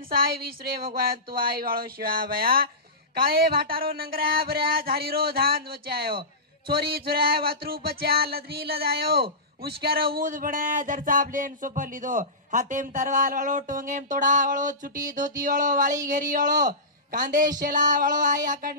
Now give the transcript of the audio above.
साई विसरे भगवान तू आई वाळो शिवा भया। काळे भाटारो नंगरा भर्या, झारीरो धान वचायो। छोरी छोऱ्या वातरू बच्या लदनी लदायो। उश्क्यारो ऊद बणाया, जरसाप लेन सोपर लीधो। हातेम तरवाल वाळो, टोंगेम तोडा वाळो, छुटी धोती वाळो, वाळी घेरी वाळो, कांदे शेला वाळो, आई अखंड।